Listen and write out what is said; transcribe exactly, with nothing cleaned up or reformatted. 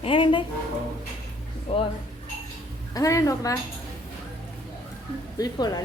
എങ്ങനെയുണ്ട്? ഓ, എങ്ങനെയുണ്ട് നോക്കടാ. ബീഫ് കൊള്ളാം.